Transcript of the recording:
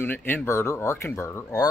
Unit inverter or converter or